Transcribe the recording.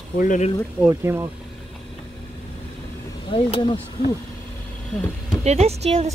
Hold a little bit. Oh, it came out. Why is there no screw? Did they steal this?